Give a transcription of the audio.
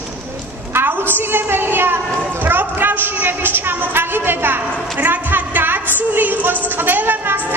აუცილებელია პროფკავშირების ჩამოყალიბება, რათა დაცული იყოს ყველა.